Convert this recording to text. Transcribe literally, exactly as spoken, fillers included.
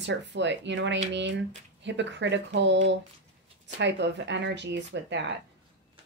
Insert foot, you know what I mean? Hypocritical type of energies with that.